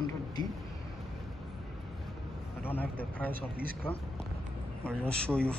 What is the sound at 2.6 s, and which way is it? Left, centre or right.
Speech, centre.